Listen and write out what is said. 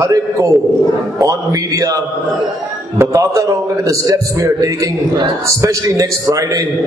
हर एक को on media बताता रहूंगा कि the steps we are taking, specially next Friday.